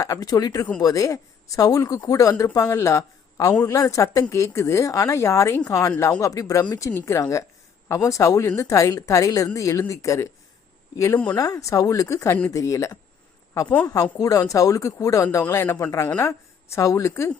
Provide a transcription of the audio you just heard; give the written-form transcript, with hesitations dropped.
அப்படி சொல்லிட்டு இருக்கும்போதே சவுலுக்கு கூட வந்திருப்பாங்கல்ல, அவங்களுக்குலாம் அந்த சத்தம் கேட்குது. ஆனால் யாரையும் காணல. அவங்க அப்படி பிரமிச்சு நிற்கிறாங்க. அப்போ சவுல் இருந்து தரையிலேருந்து எழுந்திருக்காரு. எழும்புனா சவுலுக்கு கண்ணு தெரியலை. அப்போ அவன் கூட சவுலுக்கு கூட வந்தவங்களாம் என்ன பண்ணுறாங்கன்னா, சவுலுக்கு